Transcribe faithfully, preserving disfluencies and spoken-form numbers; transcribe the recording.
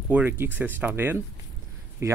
Cor aqui que você está vendo. Já.